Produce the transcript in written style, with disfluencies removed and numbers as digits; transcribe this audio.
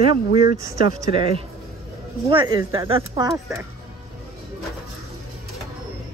They have weird stuff today. What is that? That's plastic.